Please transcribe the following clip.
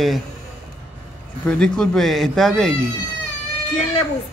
Pero disculpe, ¿está Deji? ¿Quién le busca?